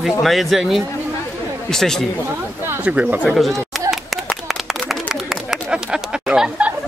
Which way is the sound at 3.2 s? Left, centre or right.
Centre.